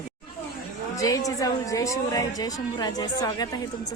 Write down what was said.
जय जिजाऊ, जय शिवराय, जय शंभूराजे. स्वागत आहे तुमचं.